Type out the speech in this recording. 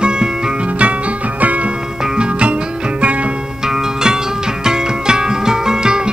(no speech)